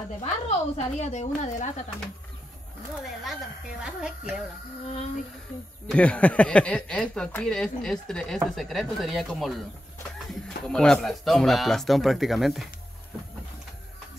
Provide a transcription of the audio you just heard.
¿De barro o usaría de una de lata también? No, de lata, porque barro se quiebra. Esto aquí, este secreto sería como el aplastón. Como el aplastón prácticamente.